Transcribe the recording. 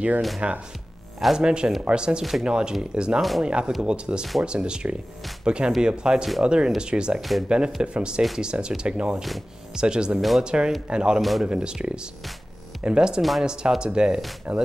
Year and a half. As mentioned, our sensor technology is not only applicable to the sports industry, but can be applied to other industries that could benefit from safety sensor technology, such as the military and automotive industries. Invest in MinusTau today and